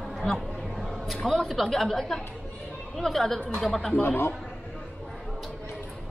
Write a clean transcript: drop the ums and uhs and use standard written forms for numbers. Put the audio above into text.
Nah, kamu masih lagi ambil aja. Ini masih ada ini gambar tempelnya. Nggak mau.